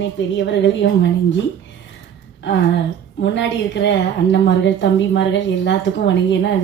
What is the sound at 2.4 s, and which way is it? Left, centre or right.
A woman's voice, left.